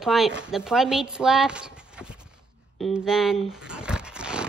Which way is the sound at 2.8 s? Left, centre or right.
Centre.